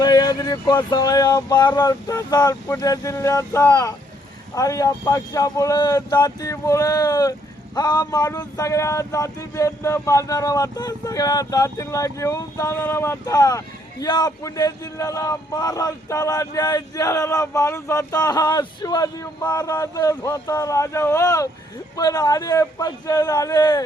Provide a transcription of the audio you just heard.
सह्याद्री कोसळा या महाराष्ट्राचा, पुणे जिल्ह्याचा. आणि या पक्षामुळे, जातीमुळे हा माणूस सगळ्या जाती भेद न मानणारा होता, सगळ्या जातीला घेऊन जाणारा होता. या पुणे जिल्ह्याला, महाराष्ट्राला न्याय देणारा माणूस होता हा शिवाजी महाराजच होता राजा हो. पण अनेक पक्ष झाले.